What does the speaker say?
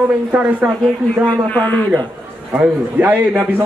Aumentar essa Genkidama, família. Aí. E aí, minha visão.